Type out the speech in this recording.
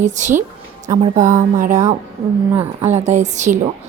গেছি। আমার বাবা মারা আলাদা এসেছিলো।